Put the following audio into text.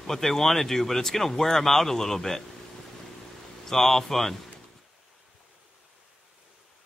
what they want to do, but it's going to wear them out a little bit. It's all fun.